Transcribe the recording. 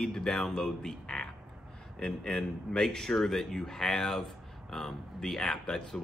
Need to download the app and make sure that you have the app. That's the